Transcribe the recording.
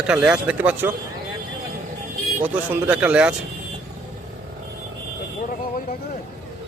একটা ল্যাচ দেখতে পাচ্ছ, কত সুন্দর একটা ল্যাচ।